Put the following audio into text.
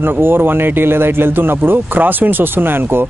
Over 180 లేదా ఇట్లా వెళ్తున్నప్పుడు క్రాస్ విండ్స్ వస్తున్నాయి అనుకో.